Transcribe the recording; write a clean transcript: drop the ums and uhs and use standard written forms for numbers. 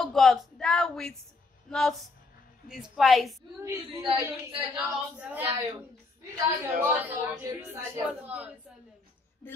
God, thou wilt not despise. Do this thy good pleasure unto Zion. Build thou the walls of Jerusalem. The